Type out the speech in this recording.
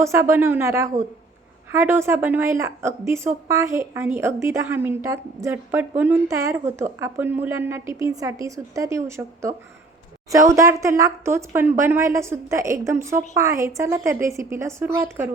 डोसा बनवणार आहोत. हा डोसा बनवायला अगदी सोपा आहे आणि अगदी 10 मिनिटात झटपट बनवून तयार होतो. आपण मुलांना टिफिनसाठी सुद्धा देऊ शकतो. चवदार तर लागतोच, पण बनवायला सुद्धा एकदम सोपा आहे. चला तर रेसिपीला सुरुवात करू.